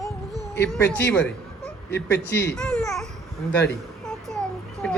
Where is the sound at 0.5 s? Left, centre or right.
Centre.